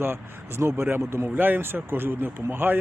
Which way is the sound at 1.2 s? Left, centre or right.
Right.